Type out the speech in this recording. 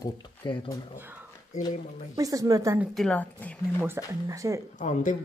Putkee tuonne ilmalle. Mistäs me tän nyt tilattiin? Mä en muista enää. Se Antin.